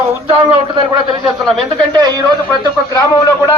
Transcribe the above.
ఉత్సాహంగా ఉంటుందని కూడా తెలియజేస్తున్నాం. ఎందుకంటే ఈ రోజు ప్రతి ఒక్క గ్రామంలో కూడా.